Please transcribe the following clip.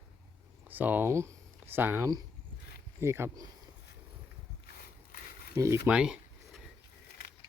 2 3นี่ครับ มีอีกไหม